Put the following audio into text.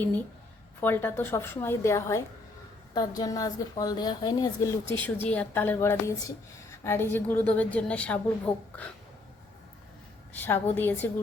ফলটা তো সবসময় দেওয়া হয়, তার জন্য আজকে ফল দেওয়া হয়নি। আজকে লুচি সুজি আর তালের বড়া দিয়েছি। আর এই যে গুরুদেবের জন্য সাবুর ভোগ, সাবু দিয়েছি।